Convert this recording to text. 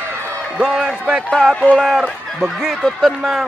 Gol yang spektakuler, begitu tenang.